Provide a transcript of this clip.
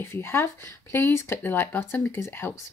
If you have, please click the like button because it helps